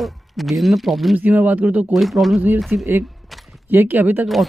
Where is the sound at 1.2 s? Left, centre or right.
Right.